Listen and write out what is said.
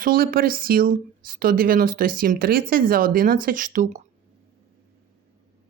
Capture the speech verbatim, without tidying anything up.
Капсули Персіл сто дев'яносто сім тридцять за одинадцять штук.